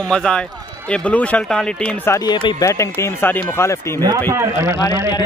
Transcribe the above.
मजा है। ये ब्लू शर्ट वाली टीम सारी है भाई, बैटिंग टीम सारी मुखालिफ टीम है भाई।